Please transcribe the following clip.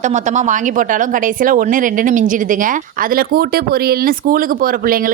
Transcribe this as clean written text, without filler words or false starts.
மொத்தமாக வாங்கி போட்டாலும் கடைசியில் 1 2ன்னு மிஞ்சிடுதுங்க. அதில் கூட்டு பொரியல்னு ஸ்கூலுக்கு போகிற பிள்ளைங்களுக்கு.